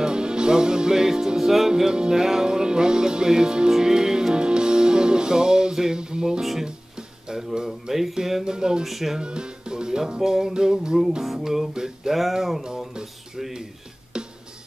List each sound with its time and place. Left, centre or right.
0.0 s music: right
6.6 s speech: centre
7.9 s music: centre
8.8 s speech: centre
9.2 s music: right
12.2 s speech: centre
12.6 s a sound: centre
14.1 s music: right